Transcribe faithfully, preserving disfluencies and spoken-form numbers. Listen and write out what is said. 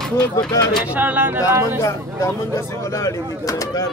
څوک به کار وکړي؟ دا منګه دا منګه سي ولاړې دي که نه کار.